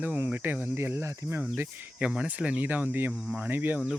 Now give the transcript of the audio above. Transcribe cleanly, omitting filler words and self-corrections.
உங்ககிட்ட வந்து எல்லாத்தையுமே வந்து என் மனசில் நீ தான் வந்து என் மனைவியாக வந்து.